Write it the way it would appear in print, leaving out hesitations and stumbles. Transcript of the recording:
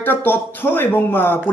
একটা তথ্য এবং।